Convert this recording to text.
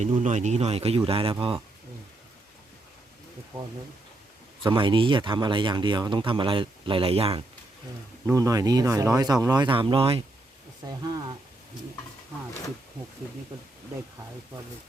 นู่นหน่อยนี้หน่อยก็อยู่ได้แล้วพ่อ เออแต่ก่อนเลย สมัยนี้อย่าทำอะไรอย่างเดียวต้องทำอะไรหลาย ๆ อย่าง เออ นู่นหน่อยนี่หน่อย100 200 300 ใส่50 60นี่ก็ได้ขายพอได้